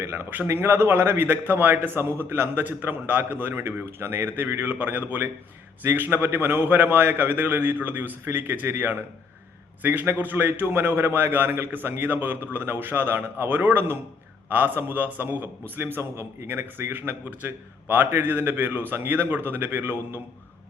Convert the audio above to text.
പേരിലാണ്. പക്ഷെ നിങ്ങളത് വളരെ വിദഗ്ധമായിട്ട് സമൂഹത്തിൽ അന്തചിത്രം ഉണ്ടാക്കുന്നതിന് വേണ്ടി ഉപയോഗിച്ചു. ഞാൻ നേരത്തെ വീഡിയോയിൽ പറഞ്ഞതുപോലെ ശ്രീകൃഷ്ണനെ പറ്റി മനോഹരമായ കവിതകൾ എഴുതിയിട്ടുള്ളത് യൂസഫ് അലി കേച്ചേരിയാണ്. ശ്രീകൃഷ്ണനെക്കുറിച്ചുള്ള ഏറ്റവും മനോഹരമായ ഗാനങ്ങൾക്ക് സംഗീതം പകർത്തിട്ടുള്ളത് നൗഷാദാണ്. അവരോടൊന്നും ആ സമൂഹം, മുസ്ലിം സമൂഹം ഇങ്ങനെ ശ്രീകൃഷ്ണനെക്കുറിച്ച് പാട്ടെഴുതിയതിന്റെ പേരിലോ സംഗീതം കൊടുത്തതിന്റെ പേരിലോ ഒന്നും